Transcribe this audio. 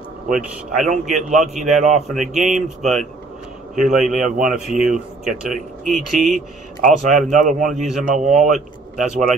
Which I don't get lucky that often at games, but here lately I've won a few. Get the ET. I also had another one of these in my wallet. That's what I